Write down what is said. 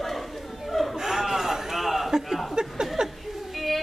Ja, ja, ja.